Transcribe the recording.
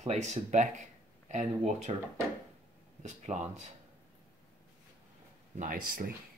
Place it back and water this plant nicely.